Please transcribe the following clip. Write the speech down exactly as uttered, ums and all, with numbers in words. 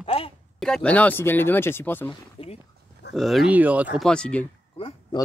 Bah non, s'il gagne les deux matchs, il y a six points seulement. Et lui? Euh, lui, il aura trois points s'il gagne. Combien? Il aura